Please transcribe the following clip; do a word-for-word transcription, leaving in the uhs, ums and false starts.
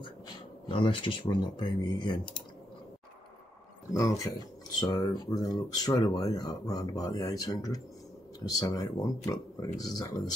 Now let's just run that baby again. Okay, so we're gonna look straight away at round about the eight hundred, seven eight one. Look, it's exactly the